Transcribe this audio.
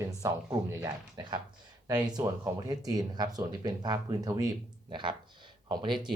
เป็น 2 กลุ่มใหญ่ๆนะครับ ในส่วนของประเทศจีนนะครับ ส่วนที่เป็นภาคพื้นทวีปนะครับ ของประเทศจีน